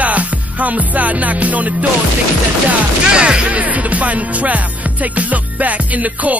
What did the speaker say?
Homicide knocking on the door, thinking that die. 5 minutes to the final trial. Take a look back in the court.